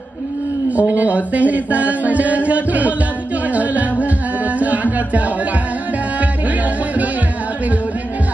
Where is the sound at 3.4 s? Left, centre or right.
Right.